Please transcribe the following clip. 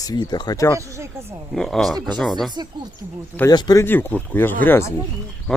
Світа. Хоча, Я ж вже і казала. Ну, а, казала, Пошли, бо щас да? всі куртки будуть. Та я ж передів куртку, я ж грязний. А я ні. А.